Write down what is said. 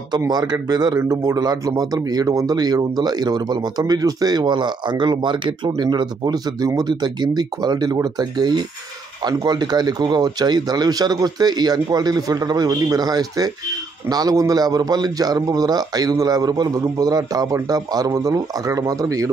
మొత్తం మార్కెట్ మీద 2-3 లాట్లు మాత్రం 700, 720 రూపాయలు. మొత్తం మీద చూస్తే ఇవాళ అంగళ్ళ మార్కెట్లో నిన్నటితో పోలిస్తే దిగుమతి తగ్గింది, క్వాలిటీలు కూడా తగ్గాయి, అన్క్వాలిటీ కాయలు ఎక్కువగా వచ్చాయి. ధరల విషయానికి వస్తే ఈ అన్క్వాలిటీలు, ఫిల్టర్ ఇవన్నీ మినహాయిస్తే 450 రూపాయల నుంచి ఆరంభ ధర, 550 రూపాయలు ముగింపు ధర, top and top 600, అక్కడ మాత్రం 7.